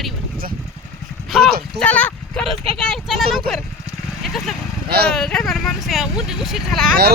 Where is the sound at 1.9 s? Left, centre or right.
Centre.